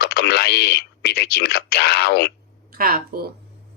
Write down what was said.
กับกำไร มีแต่กินกับจาว ค่ะปู่